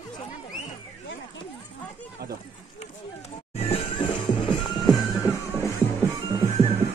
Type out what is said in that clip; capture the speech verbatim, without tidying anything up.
आ जाओ।